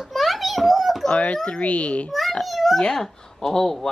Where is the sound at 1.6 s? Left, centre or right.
Left.